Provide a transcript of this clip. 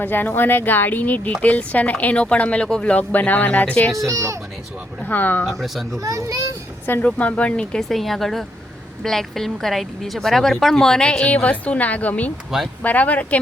મજાનું. અને ગાડીની ડિટેલ્સ છે ને, એનો પણ અમે લોકો વ્લોગ બનાવવાના છે. સ્પેશિયલ બ્લોગ બનાવીશું આપણે. હા. આપણે સનરૂફ જુઓ. સનરૂફમાં પણ નિકેશે અહીંયા આગળ બ્લેક ફિલ્મ કરાવી દીધી છે, બરાબર? પણ મને એ વસ્તુ ના ગમી. વાય? બરાબર કે.